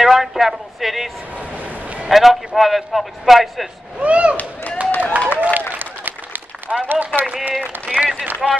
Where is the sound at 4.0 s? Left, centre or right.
Right.